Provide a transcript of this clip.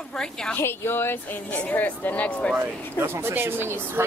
Hit yours and hit her, the next person. Right. That's what I'm saying. But then when you switch,